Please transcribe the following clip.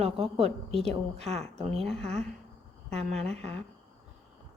เราก็กดวิดีโอค่ะ ตรงนี้นะคะ ตามมานะคะ